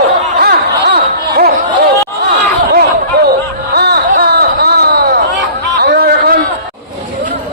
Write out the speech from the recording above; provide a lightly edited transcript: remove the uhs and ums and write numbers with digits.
আমরা এখন।